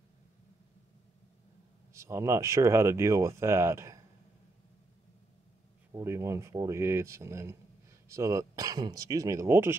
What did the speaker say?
So I'm not sure how to deal with that. 41 48ths, and then so the excuse me, the voltage